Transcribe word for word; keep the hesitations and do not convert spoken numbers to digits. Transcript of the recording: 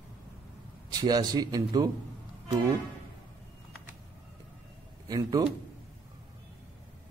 छियासी into two into.